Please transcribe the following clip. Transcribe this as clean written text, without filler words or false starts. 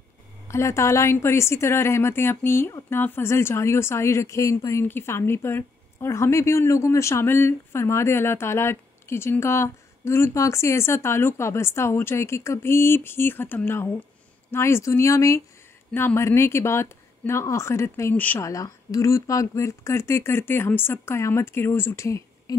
अल्लाह ताला इन पर इसी तरह रहमतें अपना फ़ज़ल जारी और सारी रखे इन पर, इनकी फ़ैमिली पर, और हमें भी उन लोगों में शामिल फरमा दे अल्लाह ताला कि जिनका दुरूद पाक से ऐसा ताल्लुक़ वाबस्ता हो जाए कि कभी भी ख़त्म ना हो, ना इस दुनिया में, ना मरने के बाद, ना आखिरत में इंशाअल्लाह। दुरूद पाक करते करते हम सब क़यामत के रोज़ उठें।